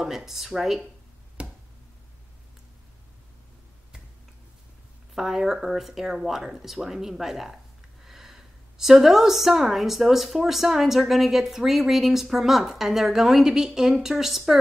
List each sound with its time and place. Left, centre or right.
0.0 s speech: centre
1.4 s a sound: right
5.1 s speech: centre